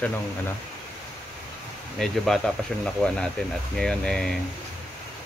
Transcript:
Nung ano, medyo bata pa siya nung nakuha natin at ngayon eh.